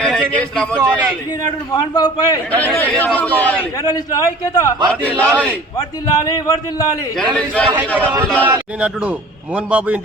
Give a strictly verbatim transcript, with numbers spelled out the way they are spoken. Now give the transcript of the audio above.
Case నమోదు చేయాలి. సినీ నటుడు మోహన్ బాబుపై జర్నలిస్టుల ఐక్యత వర్ధిల్లాలి. వర్ధిల్లాలి, వర్ధిల్లాలి. జర్నలిస్టుల ఐక్యత వర్ధిల్లాలి. సినీ నటుడు మోహన్ బాబు.